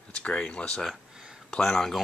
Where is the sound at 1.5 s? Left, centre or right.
Centre.